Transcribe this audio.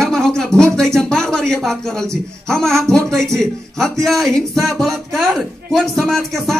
हम अहाँ ओकरा वोट दै छी। हम बार बार इहे बात कर रहल छी, हम अहाँ वोट दै छी। हत्या, हिंसा, बलात्कार कोन समाज के साथ?